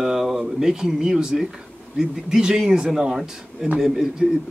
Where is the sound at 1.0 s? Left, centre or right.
Centre.